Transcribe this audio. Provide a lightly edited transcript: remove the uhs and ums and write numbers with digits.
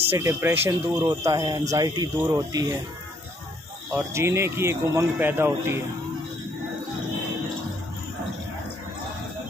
इससे डिप्रेशन दूर होता है, एंजाइटी दूर होती है और जीने की एक उमंग पैदा होती है।